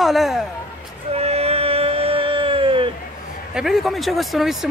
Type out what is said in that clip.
E prima di cominciare questo nuovissimo